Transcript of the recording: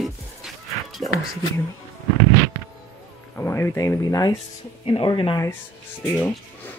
The OCD in me. I want everything to be nice and organized still.